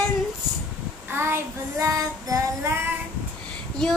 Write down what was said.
I bless the land. You.